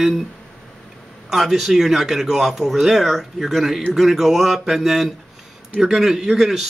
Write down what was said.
And obviously you're not going to go off over there. You're going to go up, and then you're going to